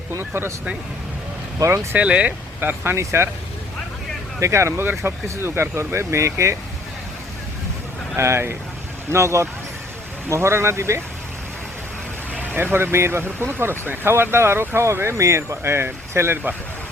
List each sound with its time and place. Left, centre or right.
1.5 s speech: right
2.0 s speech: centre; by 3.2 s right
4.4 s speech: right
8.1 s speech: right
12.5 s speech: right